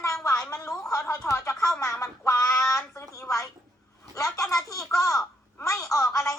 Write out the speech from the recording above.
นางหวายมันรู้คทชจะเข้ามามันกวานซื้อทีไว้ แล้วเจ้าหน้าที่ก็ไม่ออกอะไร